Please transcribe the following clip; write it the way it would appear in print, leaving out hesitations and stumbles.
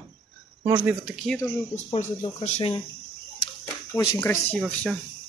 Можно и вот такие тоже использовать для украшения. Очень красиво все.